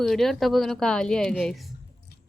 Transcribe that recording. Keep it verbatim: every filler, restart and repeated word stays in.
Video എടുത്തപ്പോൾ ഇതിന് കാലിയായി guys.